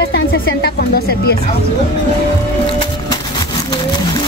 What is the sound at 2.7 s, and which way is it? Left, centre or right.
Music, centre.